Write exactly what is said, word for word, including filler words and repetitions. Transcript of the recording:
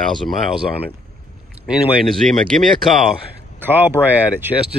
Thousand miles on it. Anyway, Nazima, give me a call. Call Brad at Chested.